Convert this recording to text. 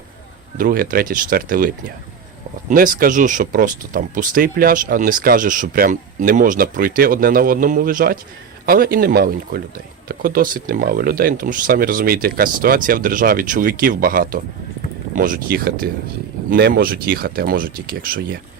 2, 3, 4 липня. От. Не скажу, що просто там пустий пляж, а не скажу, що прям не можна пройти, одне на одному лежать, але і не маленько людей. Тако досить немало людей, тому що самі розумієте, яка ситуація в державі, чоловіків багато можуть їхати, не можуть їхати, а можуть тільки, якщо є.